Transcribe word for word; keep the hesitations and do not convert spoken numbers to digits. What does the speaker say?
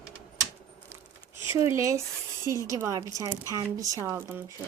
Şöyle silgi var, bir tane pembiş aldım. Şöyle.